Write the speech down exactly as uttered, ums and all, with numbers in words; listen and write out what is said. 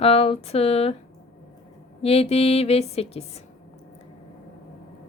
altı, yedi ve sekiz.